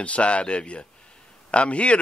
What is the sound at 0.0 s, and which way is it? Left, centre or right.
A man's voice, left.